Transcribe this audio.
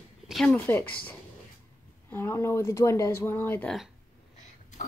The camera fixed. I don't know where the Duendes went either.